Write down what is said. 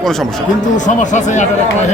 কোনো সমস্যা নেই। কিন্তু সমস্যা আছে।